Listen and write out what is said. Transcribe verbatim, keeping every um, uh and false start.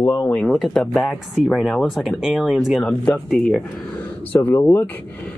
Glowing. Look at the back seat right now. It looks like an alien's getting abducted here. So if you look